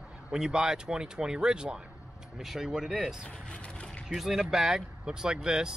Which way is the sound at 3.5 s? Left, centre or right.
Centre.